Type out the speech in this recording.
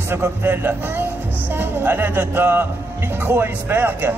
Ce cocktail à l'aide d'un micro-iceberg.